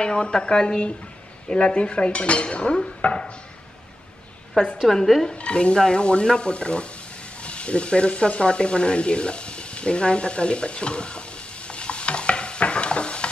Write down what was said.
வெங்காயம் தக்காளி எல்லாத்தையும் ஃப்ரை பண்ணிடலாம். ஃபஸ்ட்டு வந்து வெங்காயம் ஒன்றா போட்டுடலாம். இதுக்கு பெருசாக சாட்டே பண்ண வேண்டியதில்லை. வெங்காயம், தக்காளி, பச்சை மிளகாய்.